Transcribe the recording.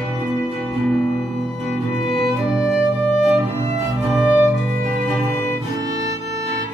(no speech)